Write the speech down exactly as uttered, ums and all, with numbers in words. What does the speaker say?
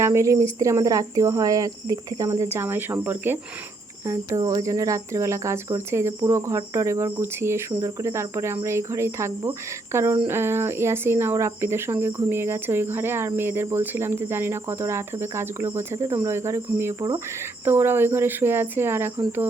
গ্রামেরই মিস্ত্রি, আমাদের আত্মীয় হয় একদিক থেকে আমাদের জামাই সম্পর্কে, তো ওই জন্য রাত্রেবেলা কাজ করছে। এই যে পুরো ঘরটর এবার গুছিয়ে সুন্দর করে তারপরে আমরা এই ঘরেই থাকবো, কারণ ইয়াসিন ওর আপ্পিদের সঙ্গে ঘুমিয়ে গেছে ওই ঘরে। আর মেয়েদের বলছিলাম যে জানি না কত রাত হবে কাজগুলো গোছাতে, তোমরা ওই ঘরে ঘুমিয়ে পড়ো। তো ওরা ওই ঘরে শুয়ে আছে। আর এখন তো।